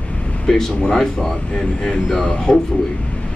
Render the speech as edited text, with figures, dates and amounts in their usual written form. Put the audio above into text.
Based on what I thought, and hopefully.